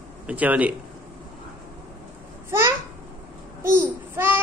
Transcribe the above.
Baca balik. Fa. Ri. Fa.